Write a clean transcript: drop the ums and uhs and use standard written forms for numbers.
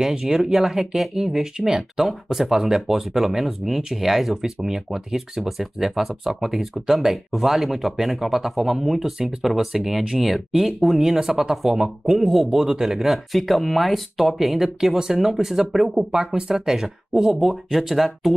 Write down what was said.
Ganhar dinheiro e ela requer investimento. Então, você faz um depósito de pelo menos R$ 20, eu fiz por minha conta e risco, se você fizer, faça por sua conta e risco também. Vale muito a pena, que é uma plataforma muito simples para você ganhar dinheiro. E unindo essa plataforma com o robô do Telegram, fica mais top ainda, porque você não precisa preocupar com estratégia. O robô já te dá tudo.